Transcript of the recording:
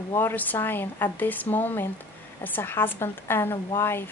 Water sign at this moment as a husband and a wife.